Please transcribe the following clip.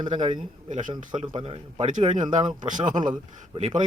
കഴിഞ്ഞ് election result പഠിച്ചു കഴിഞ്ഞു എന്താണ് പ്രശ്നമെന്നുള്ളത് വെളിയിൽ.